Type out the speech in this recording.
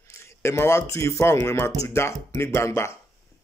Ẹ máa wá tú ifá ọ̀hún, ẹ máa tú dá ní gbangba.